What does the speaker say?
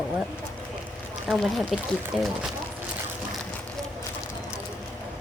ว่า เอามาทำเป็น glitter.